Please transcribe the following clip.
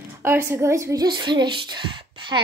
Alright, so guys, we just finished.